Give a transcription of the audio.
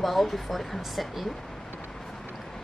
While before they kind of set in.